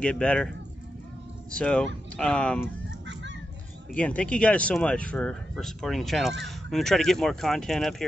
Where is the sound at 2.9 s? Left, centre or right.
Right.